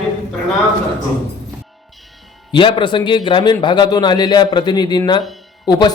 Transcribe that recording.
प्रणाम करता हूँ. या प्रसंगी ग्रामीण भागातून आलेल्या प्रतिनिधींना उपस्थित.